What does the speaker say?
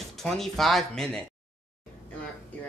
25 minutes. Am I you?